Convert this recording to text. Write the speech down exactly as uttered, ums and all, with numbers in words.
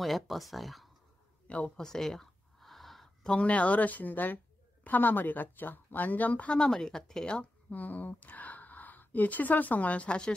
예뻤어요. 이거 보세요. 동네 어르신들 파마머리 같죠? 완전 파마머리 같아요. 음, 이 치솔송을 사실.